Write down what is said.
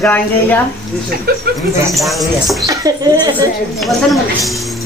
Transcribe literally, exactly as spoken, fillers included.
Gangeya. వందనములు.